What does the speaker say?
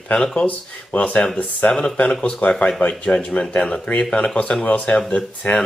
Pentacles. We also have the Seven of Pentacles clarified by Judgment and the Three of Pentacles, and we also have the Ten